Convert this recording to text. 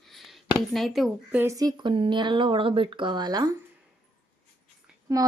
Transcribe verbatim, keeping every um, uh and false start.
వీటినైతే ఉప్పేసి కొన్ని నీళ్ళలో ఉడకబెట్టుకోవాలా. మా.